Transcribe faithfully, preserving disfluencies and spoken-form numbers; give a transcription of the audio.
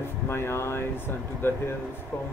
Lift my eyes unto the hills, from